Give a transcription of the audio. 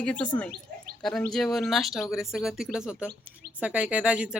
लगेचच नाही, कारण जेवण नाश्ता वगैरे सगळं तिकडंच होतं. सकाळी काय दाजीचा.